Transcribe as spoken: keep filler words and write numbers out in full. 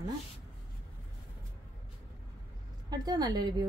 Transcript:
അടുത്തത് നല്ലൊരു.